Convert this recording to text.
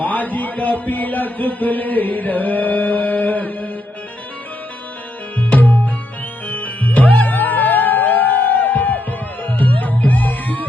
माझी कपिला चुकले र.